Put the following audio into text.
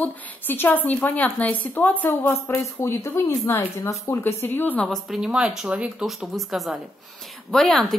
Вот сейчас непонятная ситуация у вас происходит, и вы не знаете, насколько серьезно воспринимает человек то, что вы сказали. Варианты.